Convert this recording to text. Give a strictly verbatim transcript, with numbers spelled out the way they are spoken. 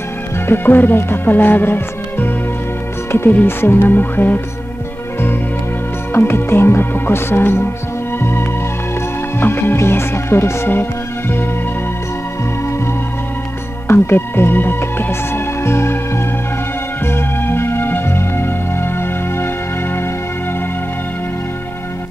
Recuerda estas palabras que te dice una mujer, aunque tenga pocos años, aunque empiece a florecer, aunque tenga que crecer.